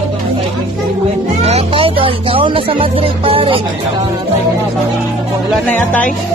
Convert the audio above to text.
Atay, dahil kaon na sa Madrid, pare. Wala na yung atay.